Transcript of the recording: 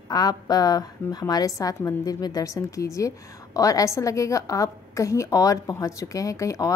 आप हमारे साथ मंदिर में दर्शन कीजिए और ऐसा लगेगा आप कहीं और पहुंच चुके हैं, कहीं और।